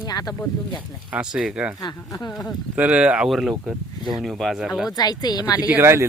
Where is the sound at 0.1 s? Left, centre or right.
Left.